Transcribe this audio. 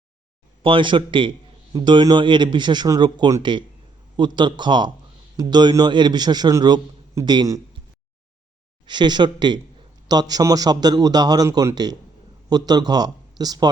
65, দৈন্য এর বিশেষণ রূপ কোনটি? উত্তর খ, দৈন্য এর বিশেষণ রূপ দীন। 66, তৎসম শব্দের উদাহরণ কোনটি? উত্তর ঘ, স্ফটিক।